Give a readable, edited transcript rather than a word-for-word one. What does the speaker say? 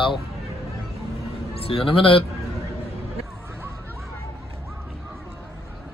See you in a minute.